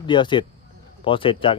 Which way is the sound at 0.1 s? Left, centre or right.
Centre.